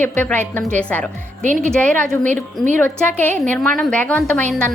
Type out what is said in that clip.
చెప్పే ప్రయత్నం చేశారు. దీనికి జయరాజు మీరు వచ్చాకే నిర్మాణం వేగవంతమైందన్న.